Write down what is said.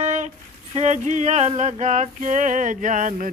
सेजिया लगा के जान।